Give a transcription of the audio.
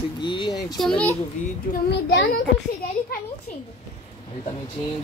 Seguir, a gente finaliza o vídeo. Tu me deu, não tô tirando, ele tá mentindo. Ele tá mentindo.